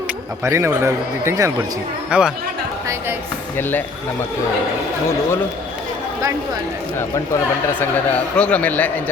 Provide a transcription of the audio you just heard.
ಆ ಪರಿನ ಟೆನ್ಷನ್ ಪಡ್ಚಿ ಅವ. Hi guys. ಎಲ್ಲೆ ನಮಕ್ ಮೂಲು ಓಲು? ಬಂಟ್ವಾಳ. ಬಂಟ್ವಾಳ ಬಂಟರ ಸಂಘದ ಪ್ರೋಗ್ರಾಮ್ ಎಲ್ಲ ಎಂಚ.